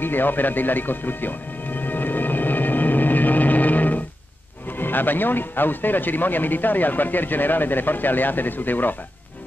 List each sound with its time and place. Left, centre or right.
0.0 s music: left
4.7 s speech: left